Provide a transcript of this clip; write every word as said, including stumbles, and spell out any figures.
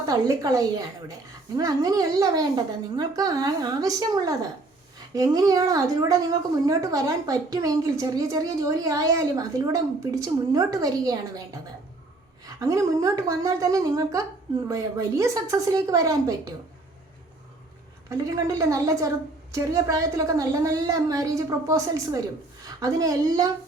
തള്ളിക്കളയുകയാണ് ഇവിടെ. നിങ്ങൾ അങ്ങനെയല്ല വേണ്ടത്. നിങ്ങൾക്ക് ആവശ്യമുള്ളത് എങ്ങനെയാണോ അതിലൂടെ നിങ്ങൾക്ക് മുന്നോട്ട് വരാൻ പറ്റുമെങ്കിൽ, ചെറിയ ചെറിയ ജോലി ആയാലും അതിലൂടെ പിടിച്ച് മുന്നോട്ട് വരികയാണ് വേണ്ടത്. അങ്ങനെ മുന്നോട്ട് വന്നാൽ തന്നെ നിങ്ങൾക്ക് വലിയ സക്സസ്സിലേക്ക് വരാൻ പറ്റും. പലരും കണ്ടില്ലേ, നല്ല ചെറു ചെറിയ പ്രായത്തിലൊക്കെ നല്ല നല്ല മാരേജ് പ്രപ്പോസൽസ് വരും. അതിനെല്ലാം.